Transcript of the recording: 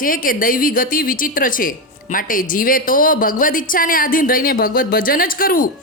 છે કે દૈવી ગતિ વિચિત્ર છે, માટે જીવે તો ભગવદ ઈચ્છાને આધીન રહીને ભગવત ભજન જ કરવું.